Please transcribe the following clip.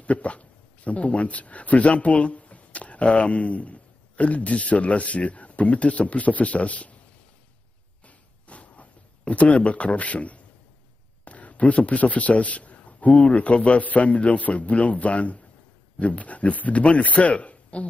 Paper. Some people want, for example, early this year, last year, promoted some police officers. I'm talking about corruption. Promoted some police officers who recovered 5 million for a bullion van. The money fell.